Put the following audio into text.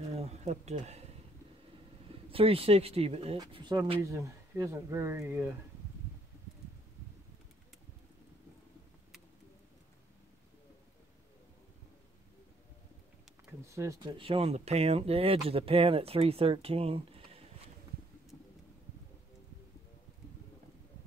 Up to 360, but it for some reason isn't very consistent. Showing the pan, the edge of the pan at 313.